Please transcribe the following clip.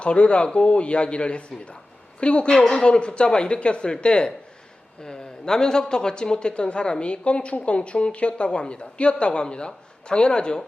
걸으라고 이야기를 했습니다. 그리고 그의 오른손을 붙잡아 일으켰을 때 나면서부터 걷지 못했던 사람이 껑충껑충 튀었다고 합니다. 뛰었다고 합니다. 당연하죠.